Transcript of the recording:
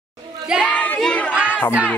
Alhamdulillah.